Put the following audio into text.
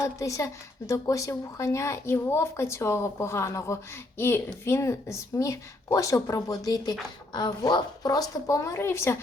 До Косі Вуханя і вовка цього поганого, і він зміг Косю пробудити, а вовк просто помирився.